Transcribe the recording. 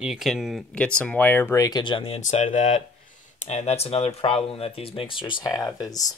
You can get some wire breakage on the inside of that. And that's another problem that these mixers have, is